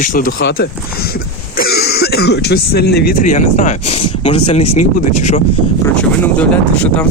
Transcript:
Пішли до хати. Щось сильний вітер, я не знаю. Може, сильний сніг буде чи що. Коротше, ви не уявляєте, що там.